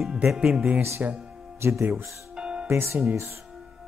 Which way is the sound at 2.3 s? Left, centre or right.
Centre.